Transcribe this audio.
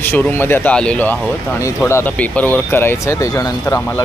शोरूममध्ये आता आलेलो आहोत आणि थोडं आता पेपर वर्क करायचं आहे, त्याच्यानंतर आम्हाला.